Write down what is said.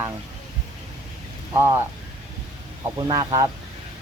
ก็ ขอบคุณมากครับ